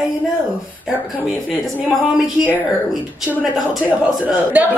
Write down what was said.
Enough. Abercrombie and Fitch. That's me and my homie Kiera. We chilling at the hotel, posted up.